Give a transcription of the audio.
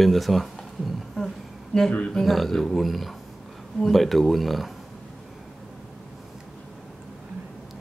的是吗？嗯，对，你看。那是 wound，bite the wound 啊。